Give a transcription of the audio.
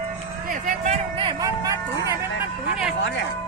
เนี่ยเส้นบ้านเนี่ย บ้านตุ๋ยเนี่ย บ้านตุ๋ยเนี่ย ขอเนี่ย